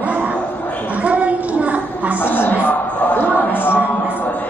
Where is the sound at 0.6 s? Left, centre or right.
Left.